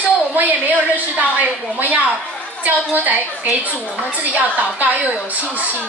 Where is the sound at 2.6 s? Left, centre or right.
Right.